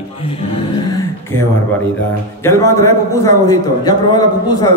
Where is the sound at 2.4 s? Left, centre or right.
Centre.